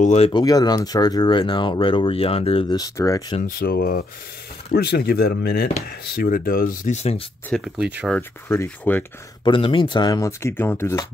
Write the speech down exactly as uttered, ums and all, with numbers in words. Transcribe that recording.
Light, but we got it on the charger right now, right over yonder, this direction. So uh, we're just gonna give that a minute, see what it does. These things typically charge pretty quick, but in the meantime, let's keep going through this.